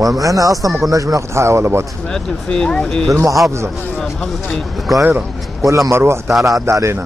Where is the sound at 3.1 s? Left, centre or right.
Right.